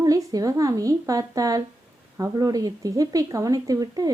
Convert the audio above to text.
சிவகாமியை பார்த்தாள். அவளுடைய திகைப்பை கவனித்துவிட்டு.